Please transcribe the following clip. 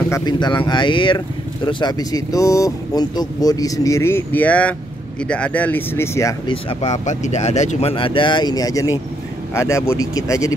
Lengkapin talang air. Terus habis itu untuk bodi sendiri dia tidak ada list-list ya, list apa-apa tidak ada, cuman ada ini aja nih, ada body kit aja di.